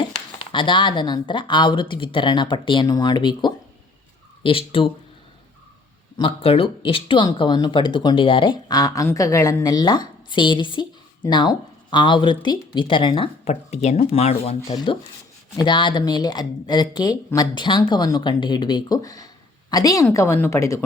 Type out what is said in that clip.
ಅದಾದ ನಂತರ ಆವೃತ್ತಿ ವಿತರಣಾ ಪಟ್ಟಿಯನ್ನು ಮಾಡಬೇಕು. ಎಷ್ಟು ಮಕ್ಕಳು ಎಷ್ಟು ಅಂಕವನ್ನು ಪಡೆದುಕೊಂಡಿದ್ದಾರೆ, ಆ ಅಂಕಗಳನ್ನೆಲ್ಲ ಸೇರಿಸಿ ನಾವು ಆವೃತ್ತಿ ವಿತರಣಾ ಪಟ್ಟಿಯನ್ನು ಮಾಡುವಂಥದ್ದು. ಇದಾದ ಮೇಲೆ ಅದಕ್ಕೆ ಮಧ್ಯಾಂಕವನ್ನು ಕಂಡುಹಿಡಬೇಕು. ಅದೇ ಅಂಕವನ್ನು ಪಡೆದುಕೊಂಡು.